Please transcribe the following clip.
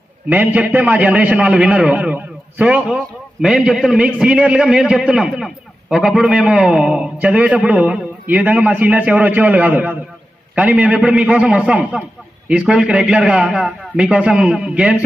మేము చెప్తే మా జనరేషన్ వాళ్ళు వినరు. సో మేము చెప్తున్నాం, మీకు సీనియర్లుగా మేము చెప్తున్నాం. ఒకప్పుడు మేము చదివేటప్పుడు ఈ విధంగా మా సీనియర్స్ ఎవరు వచ్చేవాళ్ళు కాదు, కానీ మేము ఎప్పుడు మీకోసం వస్తాం. ఈ స్కూల్కి రెగ్యులర్గా మీకోసం గేమ్స్.